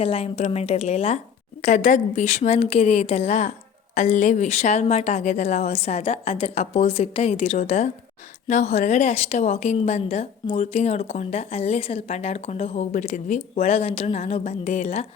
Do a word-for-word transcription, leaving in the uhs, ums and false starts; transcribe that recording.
ಎಲ್ಲ ಇಂಪ್ರೂವ್ಮೆಂಟ್ ಇರಲಿಲ್ಲ. ಗದಗ ಭೀಷ್ಮನ್ ಕೆರೆ ಐತಲ್ಲ, ಅಲ್ಲೇ ವಿಶಾಲ್ ಮಾರ್ಟ್ ಆಗ್ಯದಲ್ಲ ಹೊಸದ, ಅದ್ರ ಅಪೋಸಿಟ್ ಇದಿರೋದ. ನಾವು ಹೊರಗಡೆ ಅಷ್ಟೇ ವಾಕಿಂಗ್ ಬಂದು ಮೂರ್ತಿ ನೋಡ್ಕೊಂಡು ಅಲ್ಲೇ ಸ್ವಲ್ಪ ಅಡ್ಡಾಡ್ಕೊಂಡು ಹೋಗ್ಬಿಡ್ತಿದ್ವಿ. ಒಳಗಂತೂ ನಾನು ಬಂದೇ ಇಲ್ಲ.